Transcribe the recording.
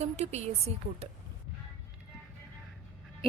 Welcome to PSC Koottu.